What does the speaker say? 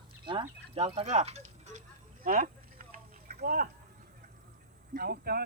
হ্যাঁ, জাল টাকা। হ্যাঁ।